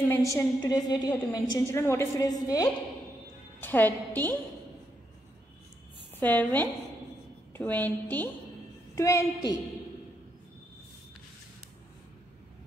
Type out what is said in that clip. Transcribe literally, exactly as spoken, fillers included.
Mention today's date, you have to mention, children. What is today's date? thirty seven twenty twenty.